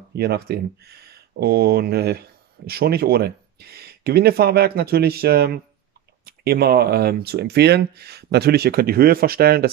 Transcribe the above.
Je nachdem. Und schon nicht ohne. Gewindefahrwerk natürlich immer zu empfehlen. Natürlich, ihr könnt die Höhe verstellen. Das